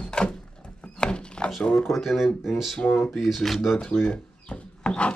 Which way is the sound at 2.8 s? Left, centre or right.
Left.